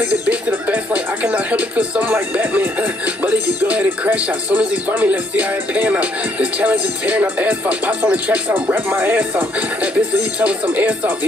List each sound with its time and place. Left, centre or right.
0.3 s speech: centre
10.4 s speech: centre